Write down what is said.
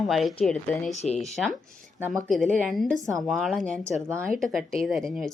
വഴറ്റിയെടുത്തതിന് ശേഷം നമുക്കിതിൽ 2 സവാള ഞാൻ ചെറുതായിട്ട് കട്ട് ചെയ്ത് അരിഞ്ഞ്.